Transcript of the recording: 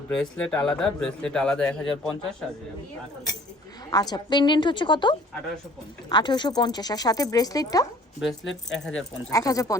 Bracelet আলাদা, bracelet আলাদা 1050 আর আচ্ছা, পেন্ডেন্ট হচ্ছে কত? 1850। 1850। আর সাথে ব্রেসলেটটা? ব্রেসলেট 1050। 1050।